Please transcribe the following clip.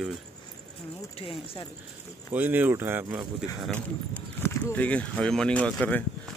उठे हैं सर, कोई नहीं उठा है, मैं आपको दिखा रहा हूँ। ठीक है, अभी मॉर्निंग वॉक कर रहे हैं।